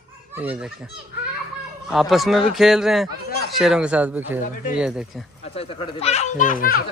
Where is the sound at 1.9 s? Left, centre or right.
Centre.